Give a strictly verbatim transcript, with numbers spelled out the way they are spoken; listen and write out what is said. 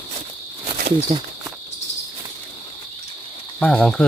นี่จ้ะ มากลางคืน